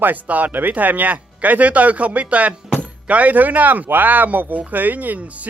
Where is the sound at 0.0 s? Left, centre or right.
Right.